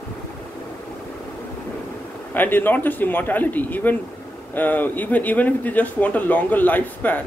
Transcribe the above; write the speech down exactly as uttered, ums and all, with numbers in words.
And not just immortality, even uh, even even if they just want a longer lifespan.